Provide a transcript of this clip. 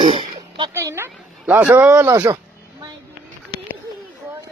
ལགས་སོ་ལགས་སོ།